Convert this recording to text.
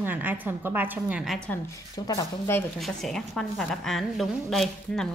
Ngàn item, có 300 ngàn item. Chúng ta đọc trong đây và chúng ta sẽ khoanh vào đáp án đúng đây nằm.